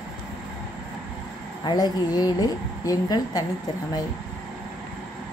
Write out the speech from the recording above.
அலகு 7, எங்கள் தனித்திறமை.